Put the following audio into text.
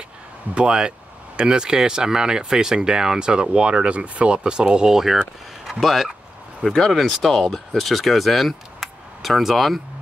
but in this case, I'm mounting it facing down so that water doesn't fill up this little hole here. But we've got it installed. This just goes in, turns on.